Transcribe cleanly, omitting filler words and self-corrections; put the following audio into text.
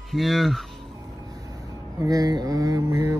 Here. Okay, I'm here.